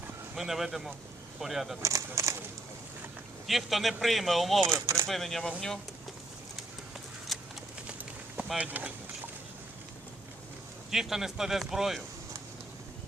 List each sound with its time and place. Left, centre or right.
0.3 s a man's voice: centre
1.8 s speech: right
3.4 s a man's voice: centre
4.6 s speech: right
5.0 s a man's voice: centre
7.3 s a sound: centre
8.5 s speech: right
10.9 s a man's voice: centre